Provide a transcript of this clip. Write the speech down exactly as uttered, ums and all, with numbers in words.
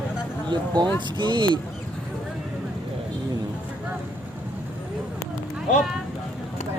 Yabongski. Yun, oh. Up!